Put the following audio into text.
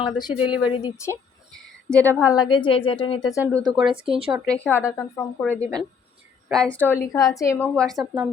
বাংলাদেশে ডেলিভারি দিচ্ছি। যেটা ভাল লাগে, যে যেটা নিতে চান দ্রুত করে স্ক্রিনশট রেখে অর্ডার কনফার্ম করে দিবেন। প্রাইসটাও লেখা আছে, imo WhatsApp number.